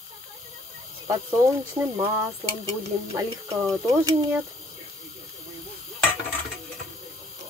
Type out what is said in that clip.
С подсолнечным маслом будем. Оливкового тоже нет.